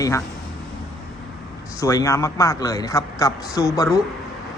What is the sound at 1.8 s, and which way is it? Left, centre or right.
A man's voice, centre.